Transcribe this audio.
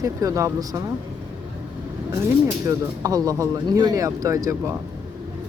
Yapıyordu abla sana? Öyle mi yapıyordu? Allah Allah. Niye öyle yaptı acaba?